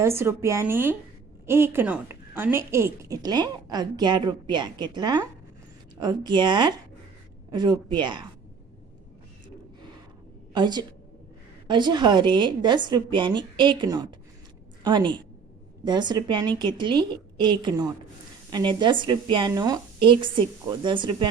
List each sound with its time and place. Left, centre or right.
0.0 s a woman's voice: centre
10.5 s a woman's voice: centre